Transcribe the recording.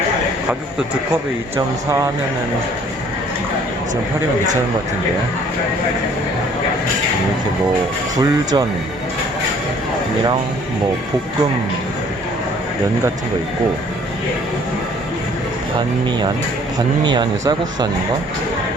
가격도 두 컵에 2.4 하면은 2.8이면 괜찮은 것 같은데. 이렇게 뭐 굴전이랑 뭐 볶음 면 같은 거 있고, 반미안? 반미안이 쌀국수 아닌가?